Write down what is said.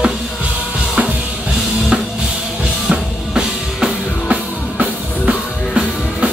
(no speech)